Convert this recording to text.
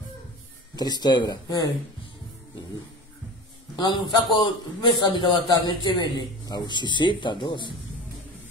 300 evra. Hej. No, sako mesa mi dava ta vece. Ta už si sita dosť.